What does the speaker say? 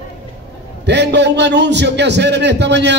Tengo un anuncio que hacer en esta mañana.